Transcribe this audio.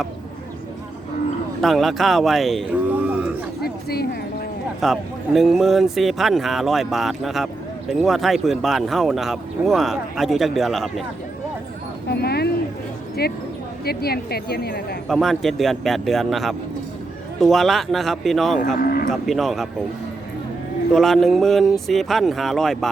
ตั้งราคาไว้ 14,500 ครับ14,500 บาทนะครับ เป็นงัวไทยพื้นบ้านเฮ้านะครับงัวอายุจักเดือนแล้วครับเนี่ย ประมาณ7 เดือน8 เดือนนี่แหละจ้ะ ประมาณ 7 เดือน 8 เดือนนะครับ ตัวละนะครับพี่น้องครับกับพี่น้องครับผม ตัวละ14,500 บาท